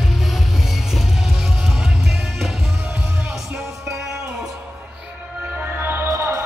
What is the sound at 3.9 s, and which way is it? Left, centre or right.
Music, centre.